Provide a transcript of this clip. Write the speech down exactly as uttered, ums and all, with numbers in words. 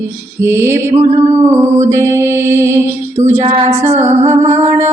हे फुलू दे तुझ्या सह मन.